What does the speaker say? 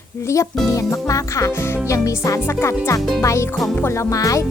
เรียบเนียนมากๆค่ะ ยังมีสารสกัดจากใบของผลไม้